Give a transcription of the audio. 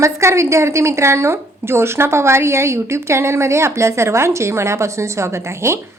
नमस्कार विद्यार्थी मित्रांनो, जोशना पवार या यूट्यूब चॅनलमध्ये आपल्या सर्वांचे मनापासून स्वागत आहे.